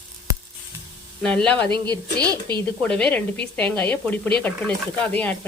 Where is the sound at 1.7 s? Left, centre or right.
Left.